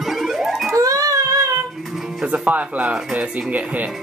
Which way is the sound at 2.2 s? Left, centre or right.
Right.